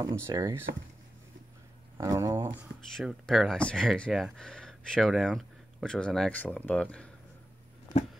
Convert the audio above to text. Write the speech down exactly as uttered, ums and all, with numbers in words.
Something series. I don't know. Shoot, Paradise series, yeah. Showdown, which was an excellent book.